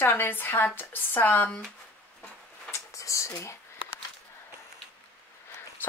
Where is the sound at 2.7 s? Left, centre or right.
Left.